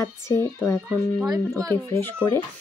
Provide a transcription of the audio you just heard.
খাচ্ছে। তো এখন ওকে ফ্রেশ করে।